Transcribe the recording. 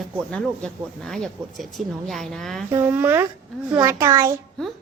อย่ากดนะลูกอย่ากดนะ อย่ากดเศษชิ้นของยายนะ หนูมะหัวใจ ฮะ